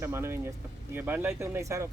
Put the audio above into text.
మనం ఏం చేస్తాం? ఇక బండ్లు అయితే ఉన్నాయి సార్.